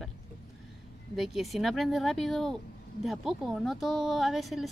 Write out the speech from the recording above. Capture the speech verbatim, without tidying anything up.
De que si no aprende rápido, de a poco, no todo a veces le